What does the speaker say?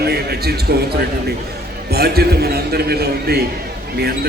వెచ్చించుకోవాల్సినటువంటి బాధ్యత మన అందరి మీద ఉంది. మీ అందరి.